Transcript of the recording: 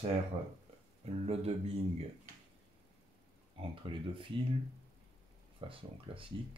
Serre le dubbing entre les deux fils, façon classique.